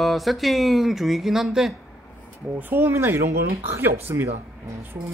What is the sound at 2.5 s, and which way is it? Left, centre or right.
Speech, right.